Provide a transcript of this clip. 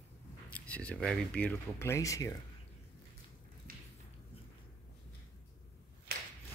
This is a very beautiful place here.